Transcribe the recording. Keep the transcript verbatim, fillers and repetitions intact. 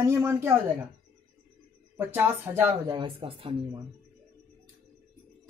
स्थानीय मान क्या हो जाएगा, पचास हजार हो जाएगा इसका स्थानीय मान।